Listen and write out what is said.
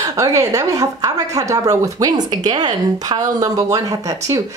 Okay, then we have Abracadabra with wings. Again, pile number 1 had that too.